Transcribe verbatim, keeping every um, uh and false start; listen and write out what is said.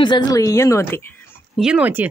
За злые еноты. Еноти.